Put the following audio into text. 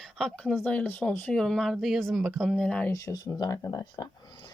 Hakkınızda hayırlısı olsun. Yorumlarda yazın bakalım neler yaşıyorsunuz arkadaşlar.